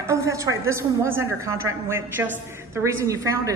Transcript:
Oh, that's right. This one was under contract and went just, the reason you found it